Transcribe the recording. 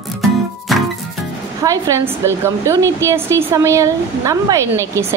Hi friends, welcome to Nithyasri சமையல். நம்ம இன்னைக்கு